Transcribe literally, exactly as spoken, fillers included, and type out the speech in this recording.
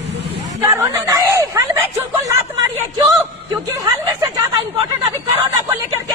Corona नहीं, helmet को लात मारी है। क्यों? क्योंकि हेलमेट से ज्यादा इंपॉर्टेंट अभी कोरोना को लेकर के।